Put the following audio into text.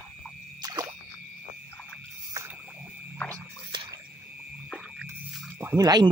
Wah, ini lain.